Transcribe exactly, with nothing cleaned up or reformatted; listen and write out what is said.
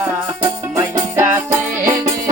মাইরাছে।